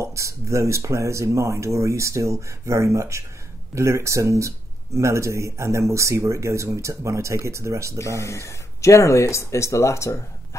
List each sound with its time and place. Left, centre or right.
0.0 s speech: right
8.0 s speech: left